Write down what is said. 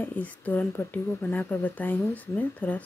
इस तोरण पट्टी को बनाकर बताई हूँ, इसमें थोड़ा।